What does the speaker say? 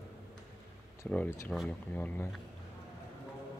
Chiroyli chiroyli quyonlar.